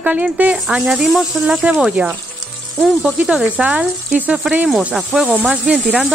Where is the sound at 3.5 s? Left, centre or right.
Right.